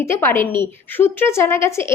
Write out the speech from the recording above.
দিতে পারেননি। সূত্রে জানা গেছে,